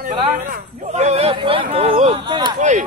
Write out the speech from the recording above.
Bara? Yo, yo, poin. Oi.